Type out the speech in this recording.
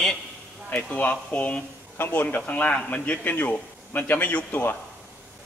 ไอตัวโครงข้างบนกับข้างล่างมันยึดกันอยู่ มันจะไม่ยุบตัว